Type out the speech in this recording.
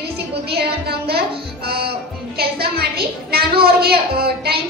ತಿಳಿಸಿ ಬುದ್ಧಿ ಹೇಳಂತಂದ ಕೆಲಸ ಮಾಡ್ರಿ. ನಾನು ಅವ್ರಿಗೆ ಟೈಮ್.